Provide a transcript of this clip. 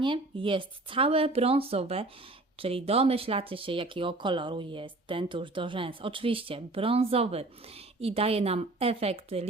Jest całe brązowe, czyli domyślacie się, jakiego koloru jest ten tusz do rzęs. Oczywiście brązowy i daje nam efekt.